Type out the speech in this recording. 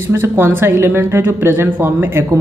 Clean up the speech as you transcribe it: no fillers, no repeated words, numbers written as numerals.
इसमें से कौन सा एलिमेंट है जो प्रेजेंट फॉर्म में।